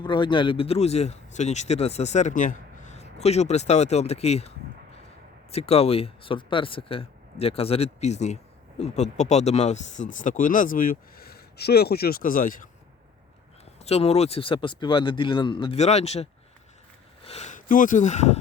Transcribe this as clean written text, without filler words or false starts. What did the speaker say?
Доброго дня, любі друзі! Сьогодні 14 серпня. Хочу представити вам такий цікавий сорт персика, як Азарит пізній. Він попав до мене з такою назвою. Що я хочу сказати? В цьому році все поспіває неділі на дві раніше. І от він.